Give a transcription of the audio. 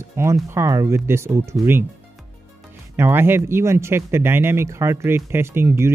On par with this O2 ring. Now I have even checked the dynamic heart rate testing during